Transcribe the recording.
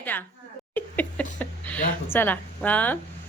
त्या. चला हा.